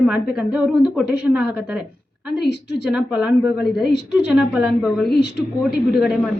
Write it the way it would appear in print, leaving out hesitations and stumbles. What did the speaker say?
ಮಾಡಬೇಕಂದ್ರೆ ಅವರು ಒಂದು ಕೊಟೇಶನ್ನ ಹಾಕತ್ತಾರೆ. ಅಂದರೆ ಇಷ್ಟು ಜನ ಫಲಾನುಭವಿಗಳಿದ್ದಾರೆ, ಇಷ್ಟು ಜನ ಫಲಾನುಭವಿಗಳಿಗೆ ಇಷ್ಟು ಕೋಟಿ ಬಿಡುಗಡೆ.